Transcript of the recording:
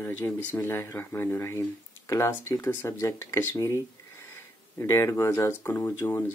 Bismillahirrahmanirrahim. Class 5th, subject Kashmiri. Date گوٚو آز 19 جوٗن۔